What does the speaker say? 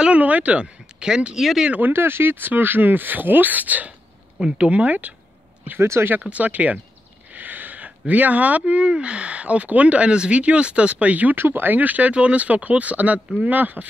Hallo Leute, kennt ihr den Unterschied zwischen Frust und Dummheit? Ich will es euch ja kurz erklären. Wir haben aufgrund eines Videos, das bei YouTube eingestellt worden ist, vor kurz